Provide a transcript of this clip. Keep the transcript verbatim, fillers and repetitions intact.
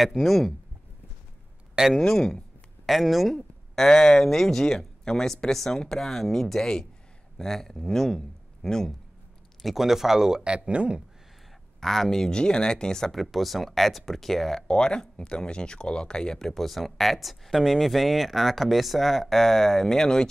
At noon. At noon. At noon é meio-dia. É uma expressão para midday, né? Noon, noon. E quando eu falo at noon, a meio-dia, né? Tem essa preposição at porque é hora, então a gente coloca aí a preposição at. Também me vem à cabeça é, meia-noite.